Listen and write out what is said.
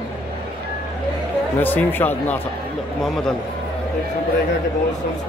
Naseem Shah ना था, मोहम्मद अली। देखना पड़ेगा कि बॉल।